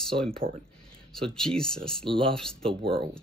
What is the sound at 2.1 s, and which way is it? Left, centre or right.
Speech, right.